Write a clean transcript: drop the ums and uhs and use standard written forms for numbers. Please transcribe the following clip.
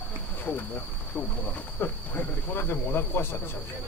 今日もなの。でこの間もお腹壊しちゃって。